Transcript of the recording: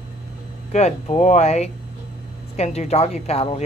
Good boy. He's going to do doggy paddle here.